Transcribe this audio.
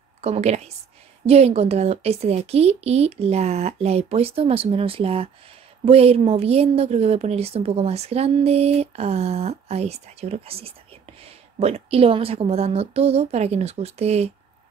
Como queráis. Yo he encontrado este de aquí y la he puesto, más o menos la voy a ir moviendo, creo que voy a poner esto un poco más grande. Ah, ahí está, yo creo que así está bien. Bueno, y lo vamos acomodando todo para que nos guste.